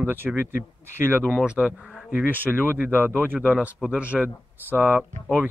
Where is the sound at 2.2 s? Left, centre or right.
Right.